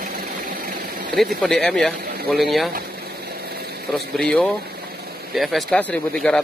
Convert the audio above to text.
Ini tipe DM ya, gulingnya. Terus Brio DFSK 1300.